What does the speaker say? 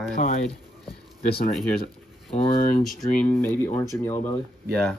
Pied. This one right here is Orange Dream, maybe Orange Dream Yellow Belly. Yeah.